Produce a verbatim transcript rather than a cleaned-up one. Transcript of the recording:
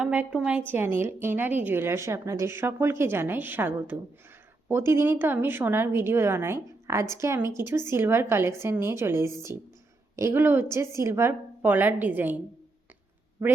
Back to my channel N R E জুয়েলার্সে আপনাদের সকলকে জানাই স্বাগত। প্রতিদিনই তো আমি সোনার ভিডিও বানাই, আজকে আমি কিছু সিলভার কালেকশন নিয়ে চলে এসেছি। এগুলো হচ্ছে সিলভার পলার ডিজাইন।